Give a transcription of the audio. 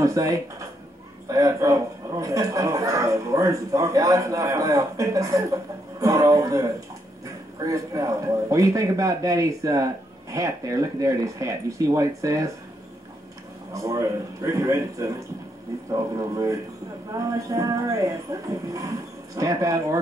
To say? Stay out of trouble. I don't. Laverne's the talking. Yeah, that's enough now. Don't overdo it. Chris Calloway. What do you think about Daddy's hat there? Look at there at his hat. You see what it says? Ricky read it to me. He's talking on there. Abolish IRS. That's a good one. Stamp out.